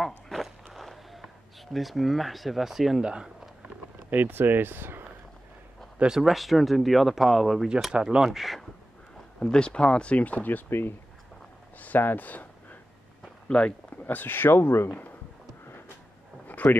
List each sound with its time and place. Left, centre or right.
0.3 s walk: centre
0.7 s a sound: centre
3.0 s speech: centre
4.1 s speech: right
6.1 s speech: centre
7.9 s speech: centre
9.4 s speech: centre; by 10.6 s left
10.7 s speech: left
13.5 s speech: left
14.0 s speech: left
16.4 s a sound: left